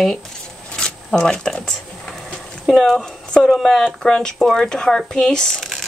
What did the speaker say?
I like that. You know, photo mat, grunge board, heart piece.